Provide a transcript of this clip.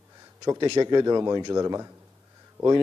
Çok teşekkür ediyorum oyuncularıma. Oyun